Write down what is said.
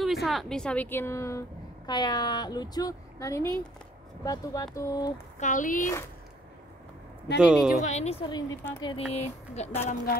Bisa bikin kayak lucu. Dan ini batu-batu kali. Dan ini juga ini sering dipakai di dalam.